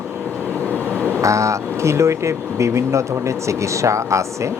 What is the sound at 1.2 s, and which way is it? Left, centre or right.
Speech, right.